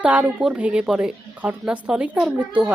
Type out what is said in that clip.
তার উপর ভেঙে পড়ে। ঘটনাস্থলেই তার মৃত্যু হয়।